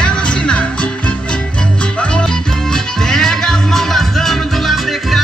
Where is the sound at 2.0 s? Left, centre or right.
Centre.